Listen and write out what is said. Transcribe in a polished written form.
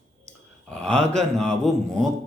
ಆಗ ನಾವು.